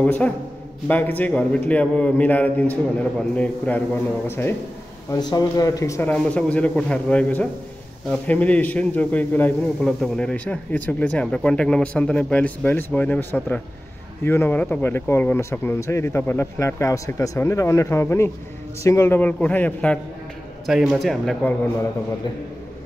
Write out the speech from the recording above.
छ। बाँकी चाहिँ घरबेटीले अब मिलाएर दिन्छु भनेर भन्ने कुराहरू गर्नुभएको छ है। अनि सबै कुरा ठिक छ, राम्रो छ, उज्यालो कोठाहरू रहेको छ। फ्यामिली स्टुडेन्ट जो कोहीको लागि पनि उपलब्ध हुने रहेछ। इच्छुकले चाहिँ हाम्रो कन्ट्याक्ट नम्बर 9742429217 यो नम्बरमा तपाईँहरूले कल गर्न सक्नुहुन्छ यदि तपाईँहरूलाई फ्ल्याटको आवश्यकता छ भने। र अन्य ठाउँमा पनि सिङ्गल डबल कोठा या फ्ल्याट चाहिएमा चाहिँ हामीलाई कल गर्नु होला तपाईँहरूले।